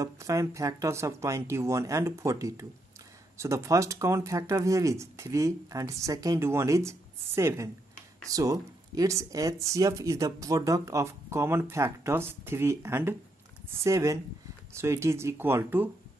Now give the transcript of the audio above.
Prime factors of 21 and 42. So the first common factor here is 3 and second one is 7. So its HCF is the product of common factors 3 and 7. So it is equal to